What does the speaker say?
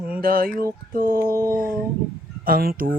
Dayukdo. Ang.